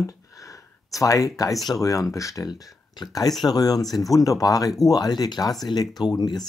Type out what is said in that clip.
Zwei Geisslerröhren bestellt. Geisslerröhren sind wunderbare uralte Glaselektroden. Ihr